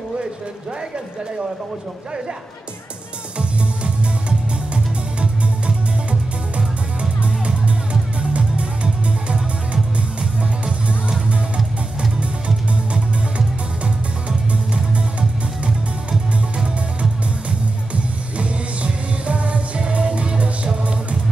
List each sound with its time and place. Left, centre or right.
3.3 s music: right
10.6 s music: right
14.7 s music: right
16.5 s music: right
18.4 s music: right